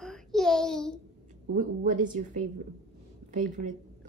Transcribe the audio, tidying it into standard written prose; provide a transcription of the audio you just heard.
Yay. What is your favorite